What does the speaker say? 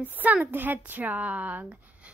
Sonic the Hedgehog.